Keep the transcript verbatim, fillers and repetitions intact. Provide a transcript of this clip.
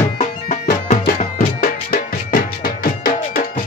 (no speech)